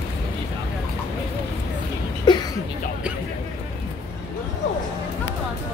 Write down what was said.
你找。